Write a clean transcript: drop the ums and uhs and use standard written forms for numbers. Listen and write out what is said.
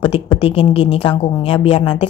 Petik-petikin gini kangkungnya biar nanti